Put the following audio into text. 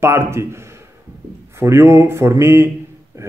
Party for you, for me.